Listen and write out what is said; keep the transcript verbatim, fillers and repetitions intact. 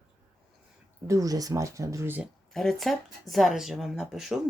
Дуже смачно, друзі. Рецепт зараз же вам напишу.